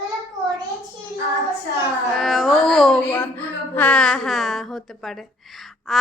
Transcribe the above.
পড়েছিল। আচ্ছা। ও হ্যাঁ হ্যাঁ, হতে পারে।